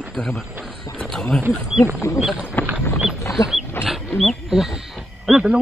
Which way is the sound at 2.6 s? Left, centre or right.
Left.